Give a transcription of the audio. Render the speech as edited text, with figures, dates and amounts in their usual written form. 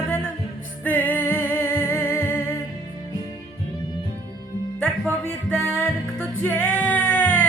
Wstyd. Tak powie ten, kto cię.